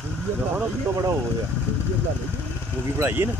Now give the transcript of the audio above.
देखो ना, कितना बड़ा हो गया। मूवी बनाई है ना।